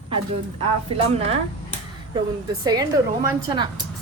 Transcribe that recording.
ಅದು ಆ ಫಿಲಮ್ನ ಒಂದು ಸೆಕೆಂಡು ರೋಮಾಂಚನ.